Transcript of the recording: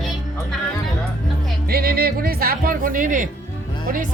นี่ นี่ นี่ คุณนิสาป้อนคนนี้นี่ คนนี้